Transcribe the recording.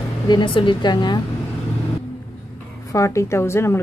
இது என்ன சொல்லியிருக்காங்க? 40,000 நம்மளுக்கு.